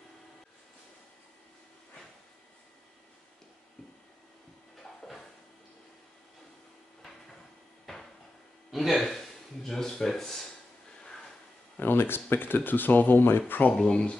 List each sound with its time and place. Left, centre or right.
7.8 s cupboard open or close: centre
8.7 s speech: centre
11.8 s speech: left
13.6 s speech: left
13.8 s speech: centre